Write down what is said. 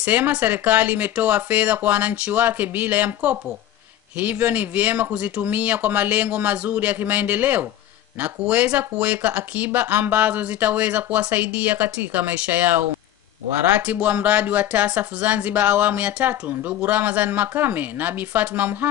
Sema serikali imetoa fedha kwa wananchi wake bila ya mkopo, hivyo ni vyema kuzitumia kwa malengo mazuri ya kimaendeleo na kuweza kuweka akiba ambazo zitaweza kuwasaidia katika maisha yao. Waratibu wa mradi wa TASAF Zanzibar awamu ya tatu, ndugu Ramazan Makame na Bi Fatma Muhammad.